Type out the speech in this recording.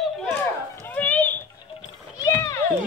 Great! Yeah!